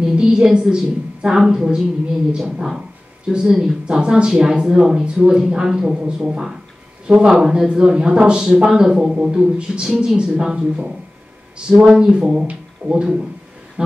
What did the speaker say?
你第一件事情，在《阿弥陀经》里面也讲到，就是你早上起来之后，你除了听阿弥陀佛说法，说法完了之后，你要到十方的佛国度去亲近十方诸佛，10万亿佛国土。然